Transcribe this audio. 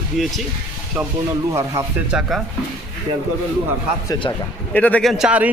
দিয়েছি, সম্পূর্ণ লোহার হাফসের চাকা, খেয়াল করবেন লোহার হাফসের চাকা। এটা দেখেন 4।